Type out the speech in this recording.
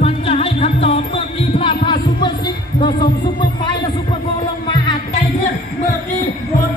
มันจะให้คำตอบเมื่อกี้พลาดท่า Super Six ก็ส่ง Super Five และ Super Four ลงมาอัดใจเที่ยงเมื่อกี้วน